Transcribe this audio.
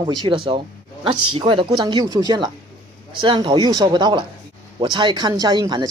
回去的时候，那奇怪的故障又出现了，摄像头又收不到了。我再看一下硬盘的。